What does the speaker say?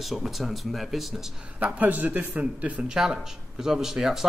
Sort of returns from their business. That poses a different challenge, because obviously outside